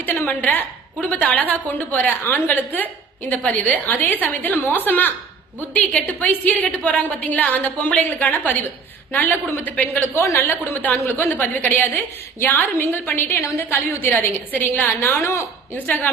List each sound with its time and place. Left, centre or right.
1.0 s a woman's voice: left
10.0 s a woman's voice: left
10.4 s a woman's voice: left
15.1 s a woman's voice: left